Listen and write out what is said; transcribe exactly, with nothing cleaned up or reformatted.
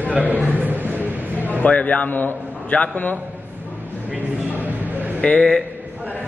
Poi abbiamo Giacomo e